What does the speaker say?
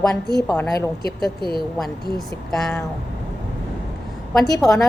วันที่ผอ.น้อยลงคลิปก็คือวันที่ 19 วันที่ผอ.น้อย